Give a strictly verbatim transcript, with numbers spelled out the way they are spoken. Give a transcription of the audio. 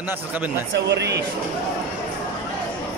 الناس اللي قبلنا. ما تصورنيش.